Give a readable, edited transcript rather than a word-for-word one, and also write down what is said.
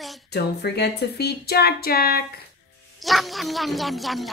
Don't forget to feed Jack Jack. Yum, yum, yum, yum, yum.